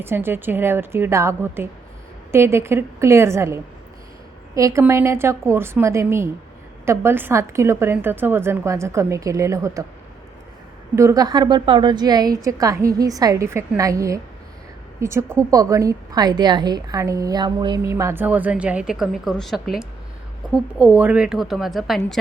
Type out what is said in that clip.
केसांच्या चेहऱ्यावरती डाग होते ते देखील क्लिअर झाले. एक महिन्याच्या कोर्समध्ये मी तब्बल 7 किलोपर्यंतचं वजन माझं कमी केलेलं होतं. दुर्गा हर्बल पावडर जी आहे हिचे काहीही साईड इफेक्ट नाही आहे. हिचे खूप अगणित फायदे आहे आणि यामुळे मी माझं वजन जे आहे ते कमी करू शकले. खूप ओव्हरवेट होतं माझं.